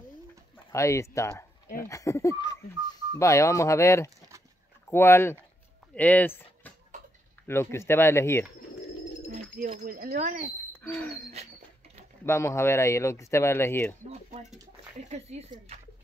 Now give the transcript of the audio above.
Ahí está. Vaya, vamos a ver cuál es lo que usted va a elegir. Ay, Dios, William. Leones. Vamos a ver ahí lo que usted va a elegir. No, pues, es que sí se.